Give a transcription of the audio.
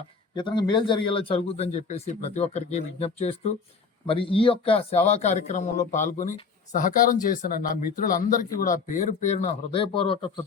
ఇతనికి మేలు జరిగేలా జరుగుతుందని చెప్పేసి ప్రతి ఒక్కరికి విజ్ఞప్తి చేస్తూ, మరి ఈ యొక్క సేవా కార్యక్రమంలో పాల్గొని సహకారం చేసిన నా మిత్రులందరికీ కూడా పేరు పేరున హృదయపూర్వక.